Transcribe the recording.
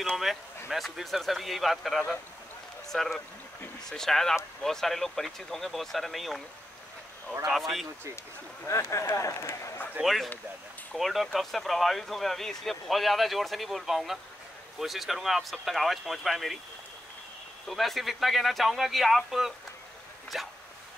दिनों में मैं सुधीर सर से भी यही बात कर रहा था। सर से शायद आप बहुत सारे लोग परिचित होंगे, बहुत सारे नहीं होंगे। और काफ़ी कोल्ड और कफ से प्रभावित हूँ मैं अभी, इसलिए बहुत ज़्यादा जोर से नहीं बोल पाऊँगा। कोशिश करूँगा आप सब तक आवाज़ पहुँच पाए मेरी। तो मैं सिर्फ इतना कहना चाहूँगा कि आप।